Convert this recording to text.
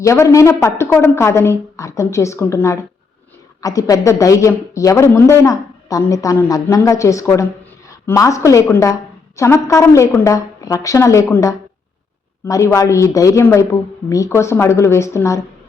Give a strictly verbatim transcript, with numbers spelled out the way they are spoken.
ఎవరినైనా పట్టుకోవడం కాదని అర్థం చేసుకుంటున్నాడు. అతిపెద్ద ధైర్యం ఎవరి ముందైనా తన్ని తాను నగ్నంగా చేసుకోవడం, మాస్కు లేకుండా, చమత్కారం లేకుండా, రక్షణ లేకుండా. మరి వాళ్ళు ఈ ధైర్యం వైపు మీకోసం అడుగులు వేస్తున్నారు.